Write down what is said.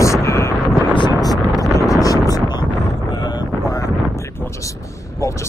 Shops and that, where people are just, well, just.